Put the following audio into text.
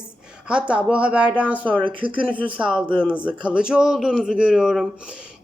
Hatta bu haberden sonra kökünüzü saldığınızı, kalıcı olduğunuzu görüyorum.